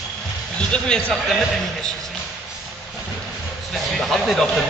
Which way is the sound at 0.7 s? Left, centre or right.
Centre.